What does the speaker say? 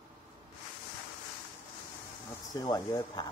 然后吃完就会爬。